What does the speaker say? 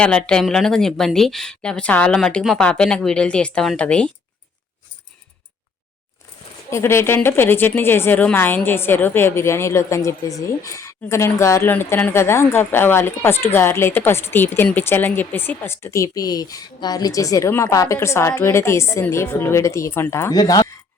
అలాంటి టైంలోనే కొంచెం ఇబ్బంది. లేకపోతే చాలా మట్టుకు మా పాపే నాకు వీడియోలు తీస్తూ ఉంటుంది. ఇక్కడ ఏంటంటే పెరుగు చట్నీ చేశారు, మా ఆయన చేశారు బిర్యానీలోకి అని చెప్పేసి. ఇంకా నేను గారెలు వండుతున్నాను కదా, ఇంకా వాళ్ళకి ఫస్ట్ గారెలు అయితే ఫస్ట్ తీపి తినిపించాలని చెప్పేసి ఫస్ట్ తీపి గారెలు ఇచ్చేసారు. మా పాప ఇక్కడ షార్ట్ వీడియో తీస్తుంది, ఫుల్ వీడియో తీయకుండా.